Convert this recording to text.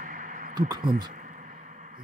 Du kommst.